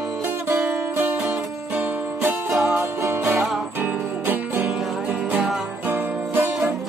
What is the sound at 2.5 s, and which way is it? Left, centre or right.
Music, centre.